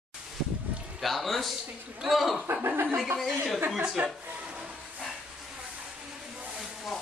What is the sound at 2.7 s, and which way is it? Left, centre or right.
Speech, right.